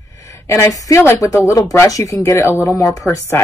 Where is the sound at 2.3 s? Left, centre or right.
Left.